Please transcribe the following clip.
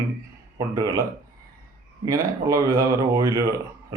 ഫുഡുകൾ, ഇങ്ങനെ ഉള്ള വിവിധ തരം ഓയിലുകൾ.